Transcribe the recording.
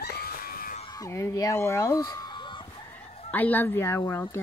You're in VR World. I love VR World.